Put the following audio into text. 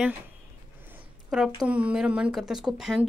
और अब तो मेरा मन करता है इसको फेंक।